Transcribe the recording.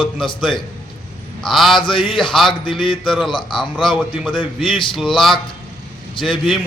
होत नसतंय. आजही हाक दिली तर अमरावतीमध्ये 20 लाख जय भीम.